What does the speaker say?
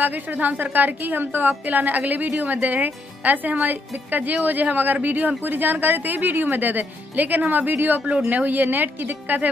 बागेश्वर धाम सरकार की हम तो आपके लाने अगले वीडियो में दे हैं। ऐसे हमारी दिक्कत ये हो जे हम अगर वीडियो हम पूरी जानकारी तो ये वीडियो में दे दें, लेकिन हमारा वीडियो अपलोड नहीं हुई है, नेट की दिक्कत है।